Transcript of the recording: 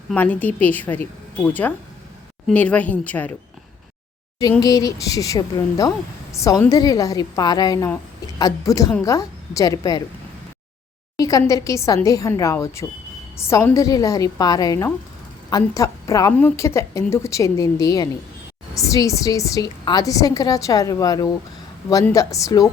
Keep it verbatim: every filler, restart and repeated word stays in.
మణిదీపేశ్వరి పూజ నిర్వహించారు. శృంగేరి శిష్య బృందం సౌందర్యలహరి పారాయణం అద్భుతంగా జరిపారు. మీకందరికీ సందేహం రావచ్చు, సౌందర్యలహరి పారాయణం అంత ప్రాముఖ్యత ఎందుకు చెందింది అని. శ్రీ శ్రీ శ్రీ ఆదిశంకరాచార్య వారు వంద శ్లోక.